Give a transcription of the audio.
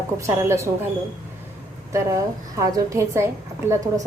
खूप सारा लसूण घालून. तर हा जो ठेचा आहे आपल्याला थोडासा.